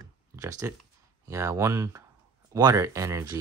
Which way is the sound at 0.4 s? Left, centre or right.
Centre.